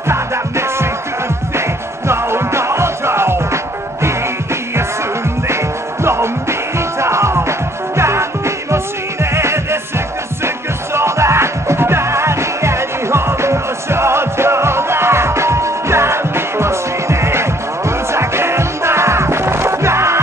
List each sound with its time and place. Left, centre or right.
0.1 s music: right
2.0 s music: right
6.0 s music: right
11.0 s music: right